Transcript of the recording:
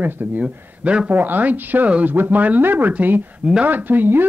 Rest of you. Therefore, I chose with my liberty not to use.